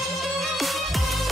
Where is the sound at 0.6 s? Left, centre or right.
Centre.